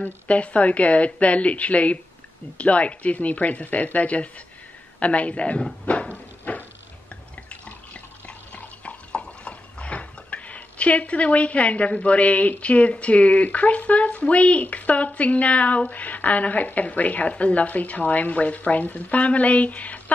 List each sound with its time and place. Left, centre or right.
0.3 s speech: left
5.9 s cupboard open or close: left
7.6 s water: left
14.6 s speech: left